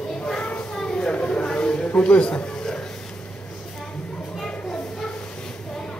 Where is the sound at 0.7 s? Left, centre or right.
Centre.